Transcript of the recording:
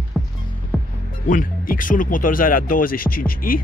Un X1 cu motorizarea 25i.